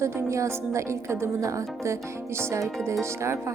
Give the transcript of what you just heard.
Dünyasında ilk adımını attı. İşte arkadaşlar.